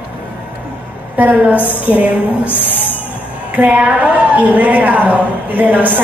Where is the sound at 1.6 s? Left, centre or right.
Left.